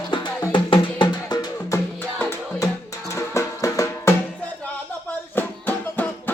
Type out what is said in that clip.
పరిసరాల పరిశుభ్రత.